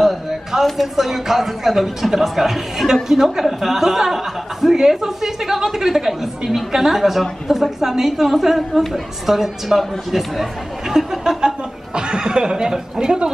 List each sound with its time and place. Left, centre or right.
0.0 s a sound: centre
0.9 s speech: centre
11.4 s chuckle: right